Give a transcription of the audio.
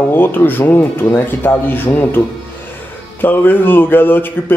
O outro junto, né, que tá ali junto, tá no mesmo lugar onde que.